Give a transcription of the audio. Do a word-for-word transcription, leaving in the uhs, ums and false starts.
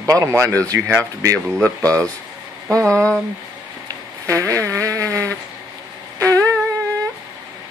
Bottom line is you have to be able to lip buzz. Um.